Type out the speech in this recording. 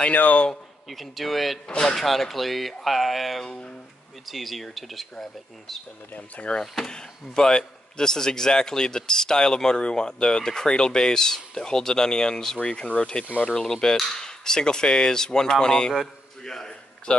I know you can do it electronically. It's easier to just grab it and spin the damn thing around. But this is exactly the style of motor we want. The cradle base that holds it on the ends where you can rotate the motor a little bit. Single phase, 120. Good? We got it.